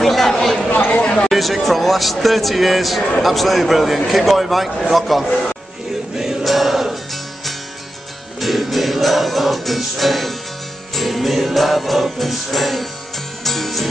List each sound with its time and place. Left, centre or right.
0.0 s speech: centre
0.7 s chatter: left
1.3 s a man's voice: centre
6.1 s music: centre
8.4 s music: centre